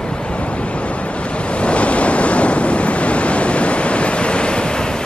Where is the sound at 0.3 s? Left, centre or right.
Left.